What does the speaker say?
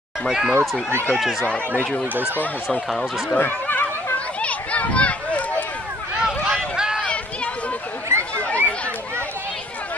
Mike Moats, he coaches Major League Baseball. His son Kyle's a stud.